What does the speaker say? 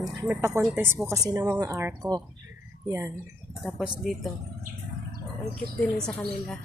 May pa-contest po kasi ng mga arko. Yan. Tapos dito. Ang cute din sa kanila.